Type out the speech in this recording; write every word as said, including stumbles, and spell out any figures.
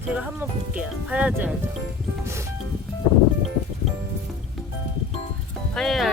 제가 한번 볼게요. 봐야지 알죠. 봐야.